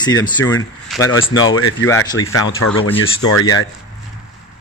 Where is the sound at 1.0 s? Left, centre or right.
Left.